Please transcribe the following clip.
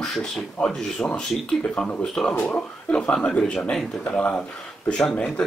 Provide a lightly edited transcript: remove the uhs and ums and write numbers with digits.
Conoscersi. Oggi ci sono siti che fanno questo lavoro e lo fanno egregiamente, tra l'altro, specialmente.